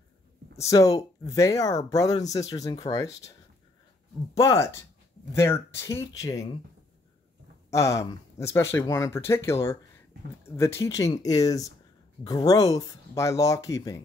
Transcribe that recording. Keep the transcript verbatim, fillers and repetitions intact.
So they are brothers and sisters in Christ, but their teaching, um, especially one in particular, the teaching is growth by law keeping.